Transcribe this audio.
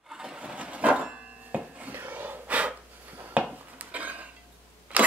(no speech)